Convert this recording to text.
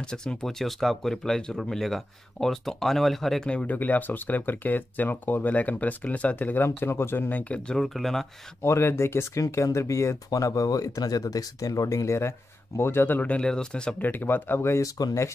Section में पूछिए, उसका आपको रिप्लाई जरूर मिलेगा। और दोस्तों आने वाले हर एक नई वीडियो के लिए आप सब्सक्राइब करके चैनल को और bell icon press कर लेना, साथ टेलीग्राम चैनल को ज्वाइन नहीं जरूर कर लेना। और गाइस देखिए स्क्रीन के अंदर भी ये फोन अब वो इतना ज़्यादा देख सकते हैं लोडिंग ले रहा है, बहुत ज़्यादा लोडिंग ले रहा है दोस्तों इस अपडेट के बाद। अब गाइस इसको नेक्स्ट।